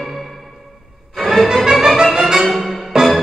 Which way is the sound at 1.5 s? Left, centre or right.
Centre.